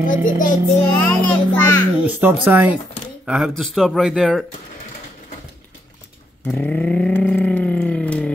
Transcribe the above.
What did I do? Stop sign. I have to stop right there.